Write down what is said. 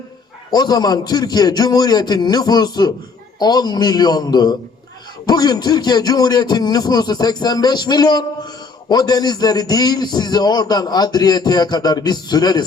O zaman Türkiye Cumhuriyeti'nin nüfusu 10 milyondu. Bugün Türkiye Cumhuriyeti'nin nüfusu 85 milyon. O denizleri değil, sizi oradan Adriyatik'e kadar biz süreriz.